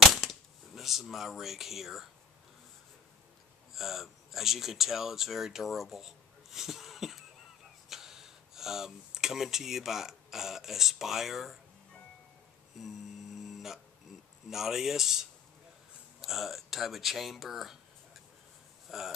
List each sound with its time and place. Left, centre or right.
0.1 s cap gun: centre
3.7 s speech: centre
12.7 s a sound: centre
14.5 s speech: centre
18.9 s speech: centre